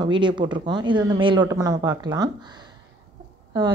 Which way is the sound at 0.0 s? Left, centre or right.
Centre.